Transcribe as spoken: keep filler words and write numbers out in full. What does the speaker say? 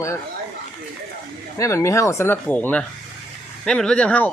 นี่มันมีเห่าสำนักโกงนะ นี่มันเป็นยังเห่า.